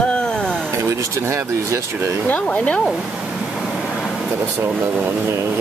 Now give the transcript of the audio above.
And we just didn't have these yesterday. No, I know. I thought I saw another one here.